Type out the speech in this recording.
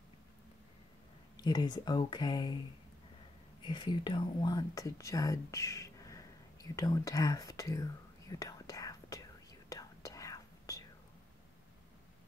It is okay if you don't want to judge. You don't have to. You don't have to. You don't have to.